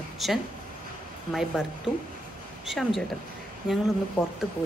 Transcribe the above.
അച്ഛൻ, മൈ ഭർത്തു, ശ്യാം ചേട്ടൻ, ഞങ്ങളൊന്ന് പുറത്ത് പോയി.